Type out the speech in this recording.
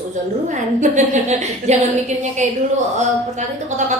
Uzon duluan. Jangan mikirnya kayak dulu, petani itu kotor-kotor.